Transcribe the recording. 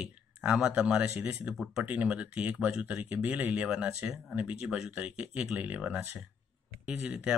આમાં તમારે સીધે સીધે ફૂટપટ્ટીની મદદથી એક બાજુ તરીકે 2 લઈ લેવાના છે અને બીજી બાજુ તરીકે 1 લઈ લેવાના છે. એ જ રીતે.